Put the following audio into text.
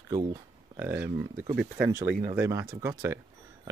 School. There could be potentially, you know, they might have got it.